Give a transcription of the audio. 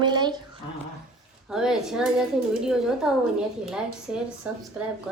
લઈ. હવે જ્યાં જ્યાંથી વિડીયો જોતા હોય ત્યાંથી like, share, subscribe.